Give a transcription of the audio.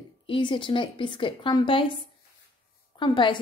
Easier to make biscuit crumb base. Crumb base.